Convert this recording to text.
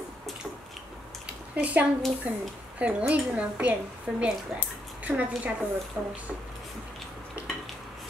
那香菇很容易就能分辨出来，看到这下头的东西。